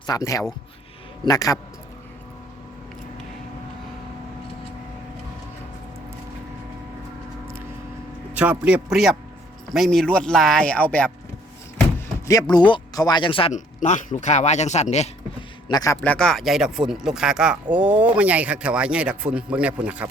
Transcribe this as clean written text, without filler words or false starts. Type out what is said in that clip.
สามแถว นะครับ ชอบเรียบเรียบ ไม่มีลวดลายเอาแบบ เรียบหรูเขาว่าจังสั้นเนาะลูกค้าว่าจังสั้นเด้ นะครับ แล้วก็ใยดักฝุ่นลูกค้าก็โอ้มันใหญ่คักแถวว่าใยดักฝุ่นเบิ่งแน่พุ่นนะครับ